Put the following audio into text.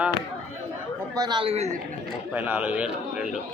34,000 చెప్పిన. 34,000 రెండు.